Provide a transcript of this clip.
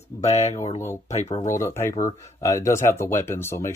Bag or little paper, rolled up paper. It does have the weapon, so make